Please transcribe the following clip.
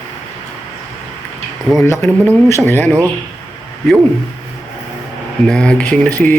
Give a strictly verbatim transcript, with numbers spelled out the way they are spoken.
Oh, ang laki naman ng isang yan, oh. Yun. Nagising na si.